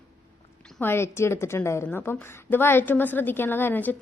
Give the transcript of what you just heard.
വഴറ്റിയെടുത്തിട്ടുണ്ടായിരുന്നു. അപ്പം ഇത് വഴറ്റുമ്പോൾ ശ്രദ്ധിക്കാനുള്ള കാര്യം വെച്ചാൽ